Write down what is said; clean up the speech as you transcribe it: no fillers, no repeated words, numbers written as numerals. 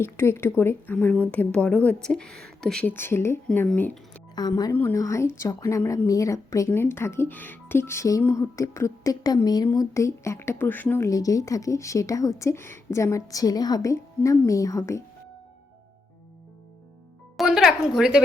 একটু একটু করে আমার মধ্যে বড় হচ্ছে, তো সে ছেলে না মেয়ে। আমার মনে হয় যখন আমরা মেয়েরা প্রেগনেন্ট থাকি, ঠিক সেই মুহূর্তে প্রত্যেকটা মেয়ের মধ্যেই একটা প্রশ্ন লেগেই থাকে, সেটা হচ্ছে যে আমার ছেলে হবে না মেয়ে হবে। বন্ধুরা, এখন ঘড়িতে।